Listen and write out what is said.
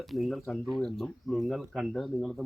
നിങ്ങൾ കണ്ടു എന്നും നിങ്ങൾ കണ്ട് നിങ്ങളത്.